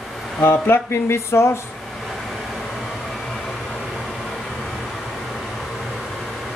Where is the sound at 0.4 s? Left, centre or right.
Left.